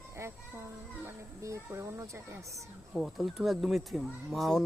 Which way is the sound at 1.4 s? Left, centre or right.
Right.